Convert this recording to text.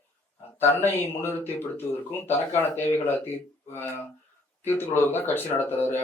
தன்னை முன்னிறுத்திப்படுத்துவதற்கும் தனக்கான தேவைகளை தீர்த்துக் கொள்வதற்கு தான் கட்சி நடத்துறாரு.